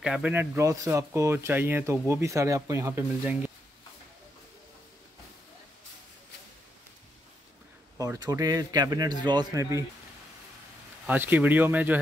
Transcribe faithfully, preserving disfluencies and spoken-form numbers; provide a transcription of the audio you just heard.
Cabinet ड्रॉस आपको चाहिए तो वो भी सारे आपको यहाँ पे मिल जाएंगे। और छोटे कैबिनेट ड्रॉस में भी आज की वीडियो में जो है।